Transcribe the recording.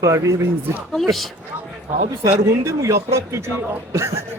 Barbie'ye benziyor. Amuş. Abi Ferhunde mi yaprak dökümü?